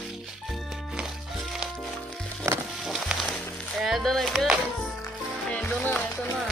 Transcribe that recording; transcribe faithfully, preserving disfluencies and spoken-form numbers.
Eto na guys. Eto na, eto na.